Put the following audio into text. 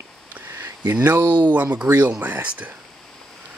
You know I'm a grill master.